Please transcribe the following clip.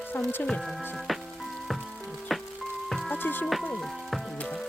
3층이야, 3층. 이렇게. 같이 심어봐요, 여기다.